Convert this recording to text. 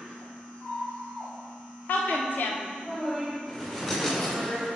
Help him, Tim.